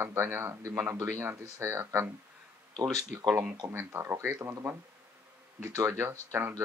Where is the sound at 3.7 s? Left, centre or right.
Right.